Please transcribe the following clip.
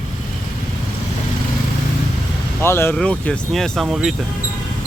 Ale ruch jest niesamowity.